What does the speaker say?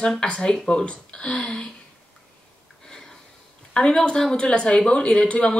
Son açaí bowls. A mí me gustaba mucho el açaí bowl y de hecho iba